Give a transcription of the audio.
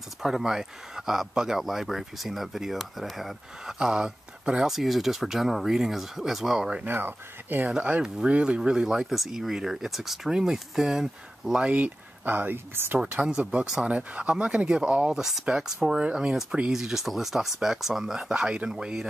It's part of my Bugout library, if you've seen that video that I had. But I also use it just for general reading as well right now. And I really, really like this e-reader. It's extremely thin, light. You can store tons of books on it. I'm not going to give all the specs for it. I mean, it's pretty easy just to list off specs on the height and weight.